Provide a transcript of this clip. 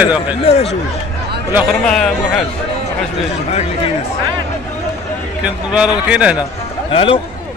لا جوج. والآخر ما محاج. معاك اللي كاين. كاين البارو كاين هنا. الو.